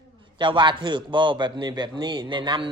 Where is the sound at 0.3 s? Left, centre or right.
Centre.